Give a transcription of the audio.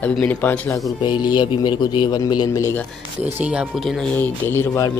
अभी मैंने 5 लाख रुपए लिए, अभी मेरे को जो ये 1 मिलियन मिलेगा। तो ऐसे ही आपको जो है ना ये डेली रिवार्ड।